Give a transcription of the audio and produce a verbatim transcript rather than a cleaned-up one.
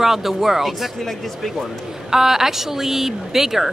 Throughout the world. Exactly like this big one. Uh, actually bigger.